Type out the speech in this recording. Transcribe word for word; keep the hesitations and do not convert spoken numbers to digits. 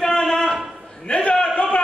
Hnedá doba.